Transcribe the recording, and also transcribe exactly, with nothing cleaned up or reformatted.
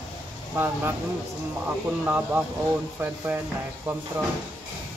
បាទសម្រាប់ខ្ញុំសូមអរគុណដល់បងប្អូន fan fan ដែលគាំទ្រ។